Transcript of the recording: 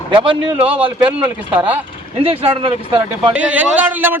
రెవెన్యూలో వాళ్ళ పేర్లు వాళ్ళకి ఇస్తారా, ఇంజక్షన్ ఆర్డర్ వాళ్ళకి ఇస్తారా? డిఫాల్ట్. ఏం ఆర్డర్లు?